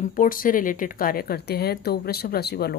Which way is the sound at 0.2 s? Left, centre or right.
Left.